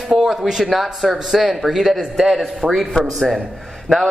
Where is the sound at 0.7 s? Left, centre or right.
Centre.